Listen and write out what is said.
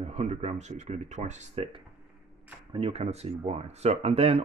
100 grams, so it's going to be twice as thick, and you'll kind of see why. So, and then